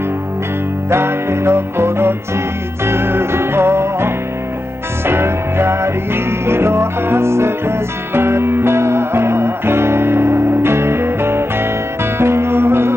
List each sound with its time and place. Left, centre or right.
0.8 s music: right